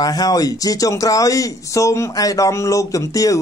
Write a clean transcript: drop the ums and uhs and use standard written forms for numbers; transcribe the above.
ហើយ។ ជាចុងក្រោយសូមឯកឧត្តមលោកជំទាវ